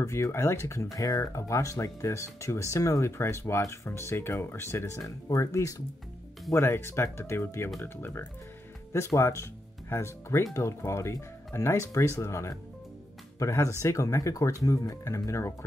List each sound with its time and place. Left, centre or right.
0.0 s speech: left
0.9 s speech: left
8.9 s speech: left